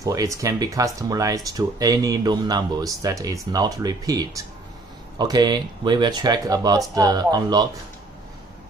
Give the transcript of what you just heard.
For it can be customized to any room numbers that is not repeat. Okay, we will check about the unlock.